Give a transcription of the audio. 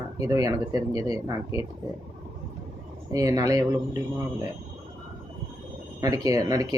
ஏதோ எனக்கு தெரிஞ்சது நான் கேட்டது. என்னால் எவ்வளோ முடியுமோ அவ்வளோ நடிக்க.